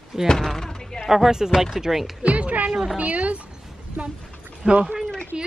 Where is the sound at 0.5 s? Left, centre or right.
Centre.